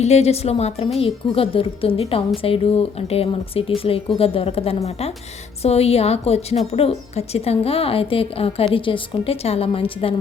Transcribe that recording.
విలేజెస్లో మాత్రమే ఎక్కువగా దొరుకుతుంది. టౌన్ సైడు అంటే మనకు సిటీస్లో ఎక్కువగా దొరకదనమాట. సో ఈ ఆకు వచ్చినప్పుడు ఖచ్చితంగా అయితే కర్రీ చేసుకుంటే చాలా మంచిదనమాట.